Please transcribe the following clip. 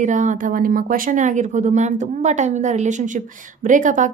ಅಥವಾ ನಿಮ್ಮ ಕ್ವೆಶನ್ ಆಗಿರ್ಬೋದು, ಮ್ಯಾಮ್ ತುಂಬ ಟೈಮಿಂದ ರಿಲೇಷನ್ಶಿಪ್ ಬ್ರೇಕಪ್.